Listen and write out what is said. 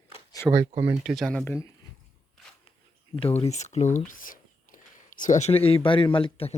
সবাই কমেন্টে জানাবেন। Door is close. So আসলে এই বাড়ির মালিকটা।